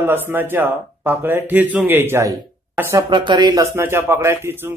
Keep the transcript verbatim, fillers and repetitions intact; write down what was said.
लसणाच्या पाकळ्या ठेचून घ्यायच्या आहे. अशा प्रकारे लसणाच्या पाकळ्या ठेचून.